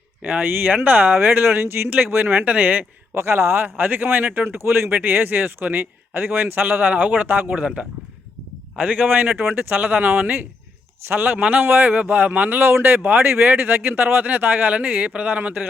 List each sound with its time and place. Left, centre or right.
0.2 s speech: right
0.4 s speech: right
2.4 s speech: right
3.2 s speech: right
4.4 s speech: right
5.0 s speech: right
7.6 s speech: right
11.6 s speech: right
11.9 s speech: right